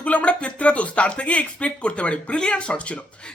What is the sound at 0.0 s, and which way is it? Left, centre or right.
Speech, left.